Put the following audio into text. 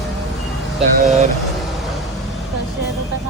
तर कसे आहेत आता?